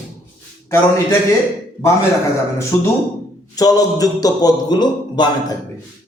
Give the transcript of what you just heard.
কারণ এটাকে বামে রাখা যাবে না, শুধু চলকযুক্ত পদগুলো বামে থাকবে।